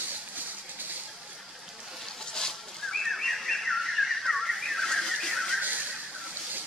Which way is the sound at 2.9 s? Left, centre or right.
Centre.